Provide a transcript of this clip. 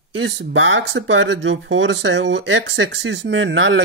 इस बॉक्स पर जो फोर्स है वो एक्स एक्सिस में ना।